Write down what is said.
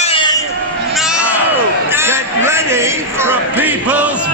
No! Get ready for a people's